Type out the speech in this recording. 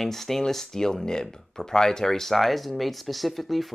Stainless steel nib, proprietary sized and made specifically for